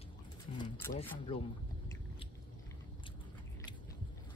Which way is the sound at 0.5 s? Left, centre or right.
Centre.